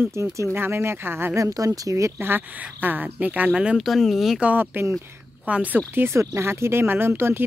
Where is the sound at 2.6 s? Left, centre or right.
Right.